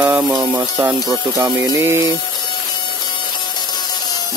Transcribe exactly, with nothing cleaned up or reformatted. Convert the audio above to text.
Memesan produk kami ini.